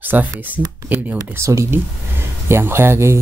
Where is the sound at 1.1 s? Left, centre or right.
Right.